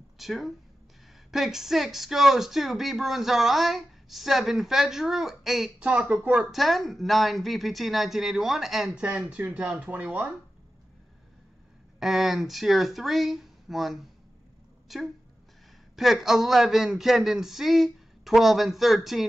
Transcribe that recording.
2. Pick 6 goes to B Bruins RI, 7 Fedru, 8 Taco Corp 10, 9 VPT 1981, and 10 Toontown 21. And tier 3, 1, 2. Pick 11 Kendon C, 12 and 13